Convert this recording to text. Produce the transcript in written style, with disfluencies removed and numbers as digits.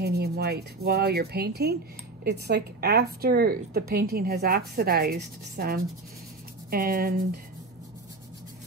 Titanium white while you're painting. It's like after the painting has oxidized some, and